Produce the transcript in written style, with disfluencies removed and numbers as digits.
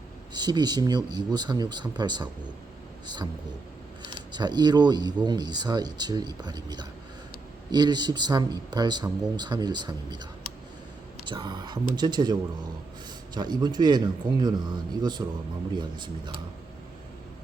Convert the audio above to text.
12, 16, 29, 36, 38, 49, 39. 자, 15, 20, 24, 27, 28입니다. 1, 13, 28, 30, 31, 3입니다. 자, 한번 전체적으로, 자, 이번 주에는 공유는 이것으로 마무리하겠습니다.